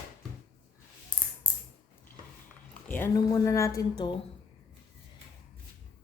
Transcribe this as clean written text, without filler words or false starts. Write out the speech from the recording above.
I-ano muna natin to.